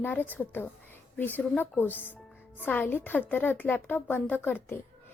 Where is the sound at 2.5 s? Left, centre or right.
Left.